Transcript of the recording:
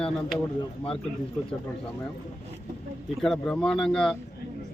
అంతా కూడా మార్కెట్ తీసుకొచ్చేటువంటి సమయం. ఇక్కడ బ్రహ్మాండంగా.